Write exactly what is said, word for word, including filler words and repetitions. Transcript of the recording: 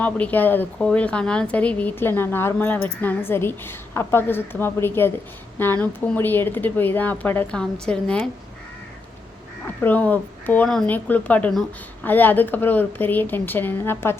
பிடிக்காது. அது கோவிலுக்கானாலும் சரி, வீட்டில் நான் நார்மலாக வெட்டினாலும் சரி, அப்பாவுக்கு சுத்தமாக பிடிக்காது. நானும் பூமுடி எடுத்துகிட்டு போய் தான் அப்பாட்ட காமிச்சிருந்தேன். அப்புறம் போனோடனே குளிப்பாட்டணும். அது அதுக்கப்புறம் ஒரு பெரிய டென்ஷன் என்னென்னா பச்சை.